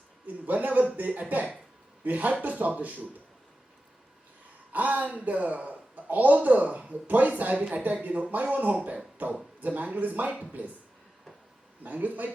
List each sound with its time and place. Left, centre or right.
0.3 s speech: right
4.7 s speech: right
11.8 s speech: right